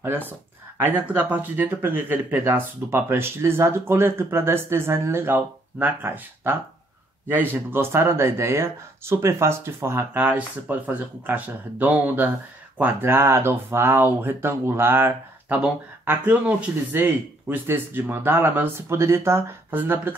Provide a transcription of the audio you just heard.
Olha só. Aí na parte de dentro eu peguei aquele pedaço do papel estilizado e colei aqui para dar esse design legal na caixa, tá? E aí, gente, gostaram da ideia? Super fácil de forrar a caixa, você pode fazer com caixa redonda, quadrada, oval, retangular, tá bom? Aqui eu não utilizei o stencil de mandala, mas você poderia estar fazendo a aplicação.